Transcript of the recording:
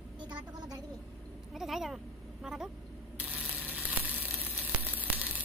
Ei color to olop jhari dibi. Etu jhari diya, matha tu.